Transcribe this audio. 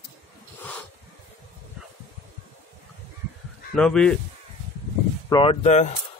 Now we plot the